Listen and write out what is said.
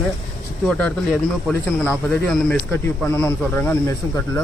சுற்று வட்டாரத்தில் எதுவுமே பொல்யூஷனுக்கு 40 அடி அந்த மெஸ் கட்டி பண்ணணும்னு சொல்கிறாங்க. அந்த மெஸ்ஸும் கட்டல.